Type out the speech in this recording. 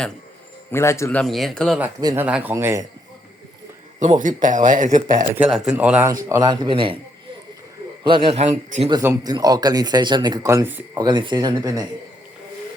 มีลายจุดดำอย่างเงี้ยเขาเรียกหลักเป็นทางของไอ้ ระบบที่แปะไว้ไอ้คือแปะคือหลักเป็น orange orange ที่เป็นเนี่ย เขาเรียกแนวทางสิ่งผสมเป็น organization นี่คือ organization ที่เป็นเนี่ย